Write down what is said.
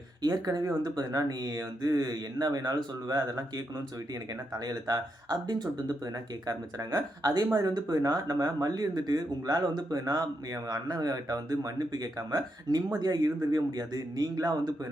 ஏற்கனவே வந்து பார்த்தீங்கன்னா, நீ வந்து என்ன வேணாலும் சொல்லுவ, அதெல்லாம் கேட்கணும்னு சொல்லிட்டு எனக்கு என்ன தலையெழுத்தா? அப்படின்னு சொல்லிட்டு வந்து பார்த்தீங்கன்னா கேட்க ஆரம்பிச்சுறாங்க. அதே மாதிரி வந்து பார்த்தீங்கன்னா, நம்ம மல்லி இருந்துட்டு உங்களால வந்து பார்த்தீங்கன்னா, என் அண்ணன்கிட்ட வந்து மன்னிப்பு கேட்காம நிம்மதியா இருந்துருவே முடியாது. நீங்களா வந்து.